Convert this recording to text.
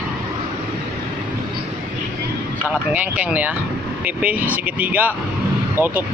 Sangat ngengkeng nih ya. Pipih segitiga untuk